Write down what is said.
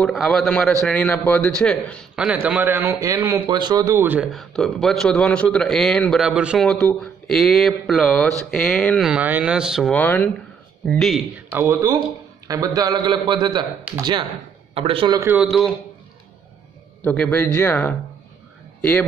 આવા તમારા શ્રેણીના પદ છે અને તમારે આનું એનમું પદ શોધવું છે. તો પદ શોધવાનું સૂત્ર એન બરાબર શું હતું? A plus n minus one d, આવું હતું. આ બધા અલગ અલગ પદ હતા, જ્યાં આપણે શું લખ્યું હતું? તો કે ભાઈ, જ્યાં એ.